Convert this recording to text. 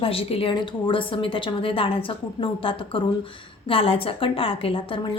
भाजी केली आणि थोडंसं मी त्याच्यामध्ये दाण्याचा कूट नव्हता तर करून घालायचा कंटाळा केला, तर म्हणलं.